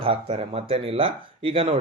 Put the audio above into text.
ಹಾಕ್ತಾರೆ, ಮತ್ತೇನಿಲ್ಲ. ಈಗ ನೋಡಿ.